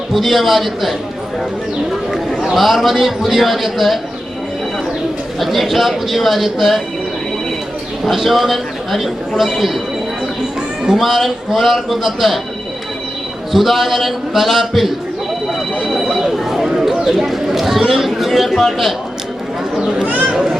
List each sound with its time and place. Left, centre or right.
0.1 s speech: centre
2.5 s speech: centre
5.4 s speech: centre
8.0 s speech: centre
10.8 s speech: centre
13.5 s speech: centre
15.8 s a sound: centre
17.1 s speech: centre
20.1 s speech: right
20.3 s a sound: centre